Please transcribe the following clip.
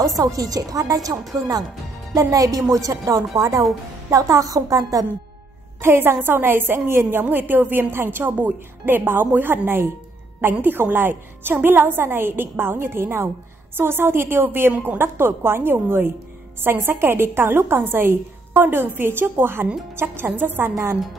Sau khi chạy thoát đã trọng thương nặng, lần này bị một trận đòn quá đau, lão ta không can tâm, thề rằng sau này sẽ nghiền nhóm người Tiêu Viêm thành tro bụi để báo mối hận này. Đánh thì không lại, chẳng biết lão già này định báo như thế nào. Dù sao thì Tiêu Viêm cũng đắc tội quá nhiều người. Danh sách kẻ địch càng lúc càng dày, con đường phía trước của hắn chắc chắn rất gian nan.